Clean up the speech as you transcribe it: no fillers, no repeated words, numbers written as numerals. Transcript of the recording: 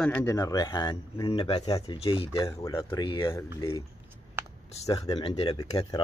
عندنا الريحان من النباتات الجيدة والعطرية اللي تستخدم عندنا بكثرة.